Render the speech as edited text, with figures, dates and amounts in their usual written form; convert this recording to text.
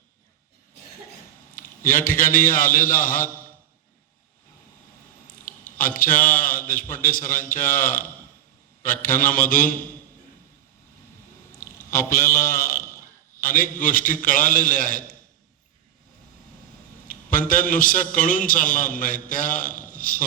या ठिकाणी आलेला आहात. आजच्या देशपांडे सरांच्या व्याख्यानामधून आपल्याला अनेक गोष्टी कळालेल्या आहेत, पण त्या नुसत्या कळून चालणार नाही, त्या.